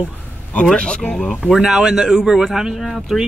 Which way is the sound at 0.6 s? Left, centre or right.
Left.